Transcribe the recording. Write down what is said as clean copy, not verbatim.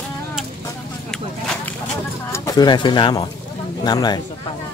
ซื้ออะไรซื้อน้ำเหรอ น้ำอะไร